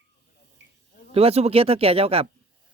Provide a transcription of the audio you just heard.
หรือว่าซุปเปอร์เกตเถ้าแก่จะเอากลับ